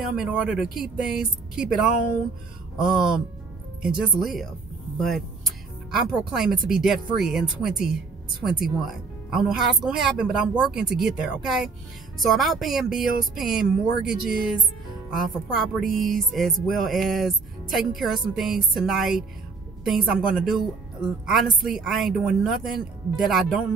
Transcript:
In order to keep things, keep it on, and just live. But I'm proclaiming to be debt free in 2021. I don't know how it's going to happen, but I'm working to get there, okay? So I'm out paying bills, paying mortgages for properties, as well as taking care of some things tonight, things I'm going to do. Honestly, I ain't doing nothing that I don't